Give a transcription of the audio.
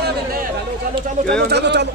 Chalo, chalo, chalo, chalo, chalo.